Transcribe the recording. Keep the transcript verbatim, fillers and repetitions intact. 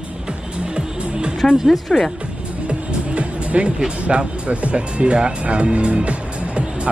Transnistria. I think it's South Ossetia and.